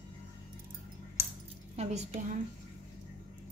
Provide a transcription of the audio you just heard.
अब इस पे हम।